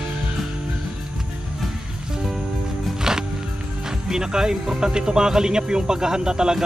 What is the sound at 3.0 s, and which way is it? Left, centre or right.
Music, centre.